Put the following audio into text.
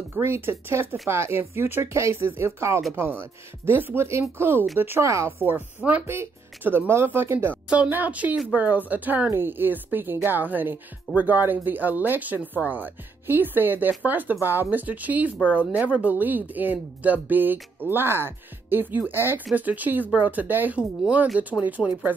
Agreed to testify in future cases if called upon. This would include the trial for Frumpy to the motherfucking dump. So now Cheeseboro's attorney is speaking out, honey, regarding the election fraud. He said that, first of all, Mr. Cheeseboro never believed in the big lie. If you ask Mr. Cheeseboro today who won the 2020